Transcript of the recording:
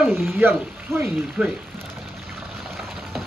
一扬，捶一捶。